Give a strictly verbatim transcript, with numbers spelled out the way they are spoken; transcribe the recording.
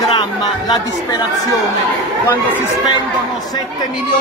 Dramma, la disperazione, quando si spendono sette milioni.